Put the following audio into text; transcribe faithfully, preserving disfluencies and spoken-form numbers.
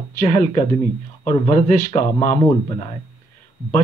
चहलकदमी और वर्जिश का मामूल बनाएं।